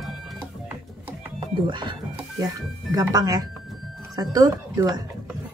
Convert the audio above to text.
2. Ya, gampang ya. 1, 2.